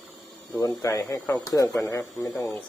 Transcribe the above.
รวนไก่ให้เข้าเครื่องก่อนนะครับ ไม่ต้อง